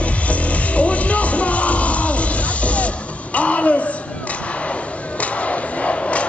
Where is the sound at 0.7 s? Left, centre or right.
Left.